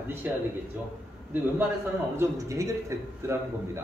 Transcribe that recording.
받으셔야 되겠죠. 근데 웬만해서는 어느 정도 그렇게 해결이 되더라는 겁니다.